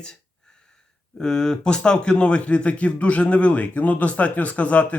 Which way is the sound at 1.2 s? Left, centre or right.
Centre.